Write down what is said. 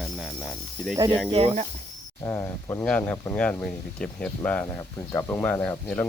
นั่นๆๆ สิได้แกงอยู่ ได้แกงแล้ว ผลงานครับ ผลงานมื้อนี้ไปเก็บเห็ดมานะครับ เพิ่งกลับลงมานะครับ เห็ดละ